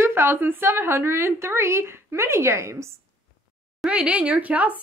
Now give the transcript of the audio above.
2,703 minigames. Trade in your